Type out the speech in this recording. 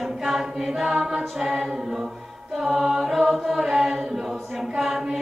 Carne da macello, toro, torello, siam carne.